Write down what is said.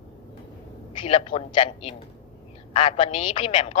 ธีรพลจันอิน อาจวันนี้พี่แหม่มก็